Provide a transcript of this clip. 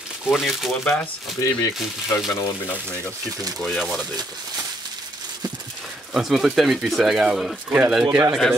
Kornél kolbász. A BBQ-t is rak be Norbinak még, az kitunkolja a maradékot. Azt mondta, hogy te mit viszel, Gábor? Kell neked.